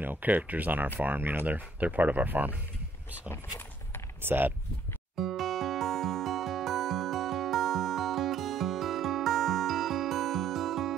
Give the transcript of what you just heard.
Characters on our farm. You know, they're part of our farm. So sad.